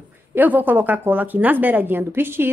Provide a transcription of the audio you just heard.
Eu vou colocar cola aqui nas beiradinhas do pistil.